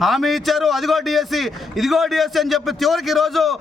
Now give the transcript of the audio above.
హామీ ఇచ్చారు. అదిగో డిఎస్సి, ఇదిగో డిఎస్సి అని చెప్పి చివరికి ఈరోజు